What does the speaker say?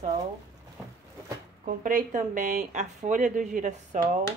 Comprei também a folha do girassol.